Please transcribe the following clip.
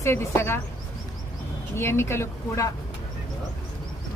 దిశగా ఈ ఎన్నికలకు కూడా.